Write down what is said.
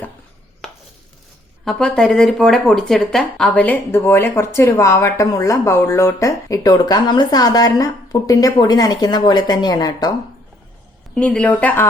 അപ്പോൾ തരിതരിപ്പോടെ പൊടിച്ചെടുത്ത അവല് ഇതുപോലെ കുറച്ചൊരു വാവട്ടമുള്ള ബൗളിലോട്ട് ഇട്ട് കൊടുക്കാം. നമ്മൾ സാധാരണ പുട്ടിന്റെ പൊടി നനയ്ക്കുന്ന പോലെ തന്നെയാണ് കേട്ടോ. ഇനി ഇതിലോട്ട്